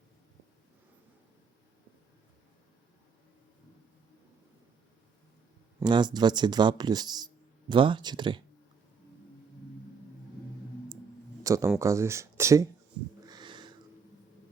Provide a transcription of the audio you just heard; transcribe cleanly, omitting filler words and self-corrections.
У нас 22 плюс 2 чи 3? Що там указуєш? 3?